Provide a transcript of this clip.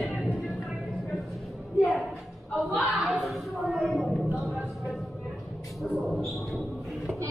Nie. Ała!